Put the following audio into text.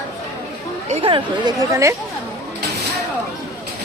এইখানে দেখি এখানে।